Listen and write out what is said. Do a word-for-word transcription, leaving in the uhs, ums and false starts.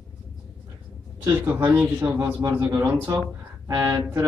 Cześć kochani, witam Was bardzo gorąco. E, teraz